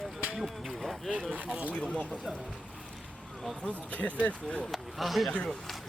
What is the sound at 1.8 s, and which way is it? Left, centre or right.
Speech, left.